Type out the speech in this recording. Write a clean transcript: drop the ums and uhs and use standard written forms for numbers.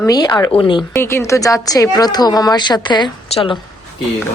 আমি আর উনি কিন্তু যাচ্ছে প্রথম আমার সাথে। চলো।